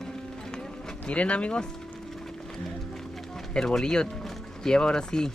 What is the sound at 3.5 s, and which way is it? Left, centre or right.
Speech, centre.